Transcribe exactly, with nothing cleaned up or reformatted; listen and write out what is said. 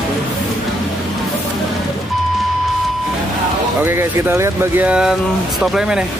Oke guys, kita lihat bagian stop lampnya nih.